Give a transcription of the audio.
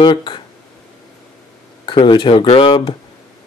Hook, Curly Tail Grub.